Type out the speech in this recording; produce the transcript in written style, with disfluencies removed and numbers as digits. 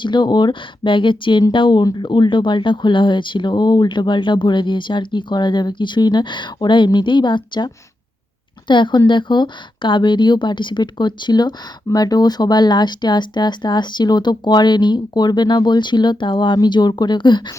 ওর ব্যাগের চেনটাও উল্টো পাল্টা খোলা হয়েছিল, ও উল্টো পাল্টা ভরে দিয়েছে। আর কি করা যাবে, কিছুই না, ওরা এমনিতেই বাচ্চা। তো এখন দেখো কাবেরীও পার্টিসিপেট করছিল, বাট ও সবার লাস্টে আস্তে আস্তে আসছিলো। ও তো করেনি, করবে না বলছিল, তাও আমি জোর করে।